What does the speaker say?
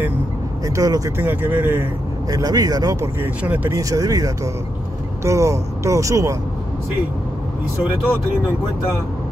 En todo lo que tenga que ver en la vida, ¿no? Porque son experiencias de vida todo suma. Sí, y sobre todo teniendo en cuenta